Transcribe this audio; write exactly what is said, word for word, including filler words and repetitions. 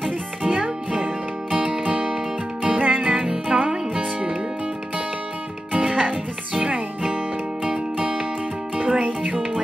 This yo-yo. Then I'm going to cut the string, break away.